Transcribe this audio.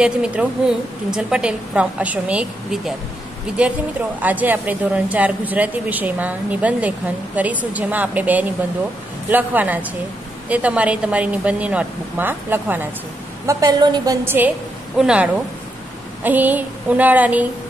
વિદ્યાર્થી મિત્રો, હું કિંજલ પટેલ ફ્રોમ અશ્વમેઘ વિદ્યાલય. વિદ્યાર્થી મિત્રો, આજે આપણે ધોરણ 4 ગુજરાતી વિષયમાં નિબંધ લેખન કરીશું, જેમાં આપણે બે નિબંધો લખવાના છે. તે તમારે તમારી નિબંધની નોટબુકમાં લખવાના છે. એમાં પહેલો નિબંધ છે ઉનાળો. અહીં ઉનાળાની